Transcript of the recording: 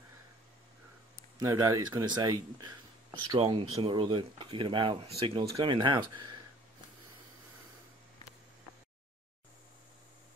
No doubt it's going to say strong something or other, clicking about signals, because I'm in the house.